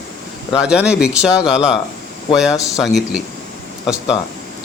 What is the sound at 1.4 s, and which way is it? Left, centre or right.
Speech, centre.